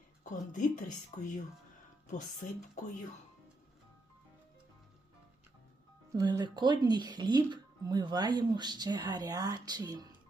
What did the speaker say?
кондитерською посипкою. Великодній хліб вмиваємо ще гарячим.